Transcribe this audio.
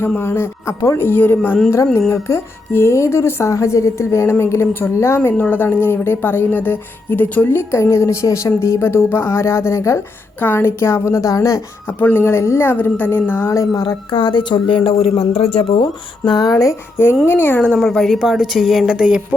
മാണ്. അപ്പോൾ ഈ ഒരു മന്ത്രം നിങ്ങൾക്ക് ഏതൊരു സാഹചര്യത്തിൽ വേണമെങ്കിലും ചൊല്ലാം എന്നുള്ളതാണ് ഞാൻ ഇവിടെ പറയുന്നത്. ഇത് ചൊല്ലിക്കഴിഞ്ഞതിനു ശേഷം ദീപധൂപ ആരാധനകൾ കാണിക്കാവുന്നതാണ്. അപ്പോൾ നിങ്ങളെല്ലാവരും തന്നെ നാളെ മറക്കാതെ ചൊല്ലേണ്ട ഒരു മന്ത്രജപവും നാളെ എങ്ങനെയാണ് നമ്മൾ വഴിപാട് ചെയ്യേണ്ടത്, എപ്പോൾ